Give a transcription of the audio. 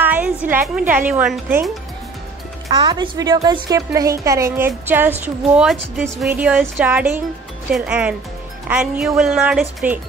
Guys, let me tell you one thing. आप इस video को skip नहीं करेंगे। Just watch this video starting till end and you will not